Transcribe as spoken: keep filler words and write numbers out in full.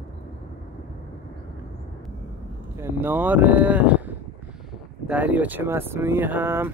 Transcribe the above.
کنار دریاچه مصنوعی هم.